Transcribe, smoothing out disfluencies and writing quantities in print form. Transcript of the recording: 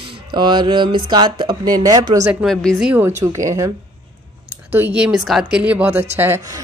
और मिशकात अपने नए प्रोजेक्ट में बिज़ी हो चुके हैं, तो ये मिशकात के लिए बहुत अच्छा है।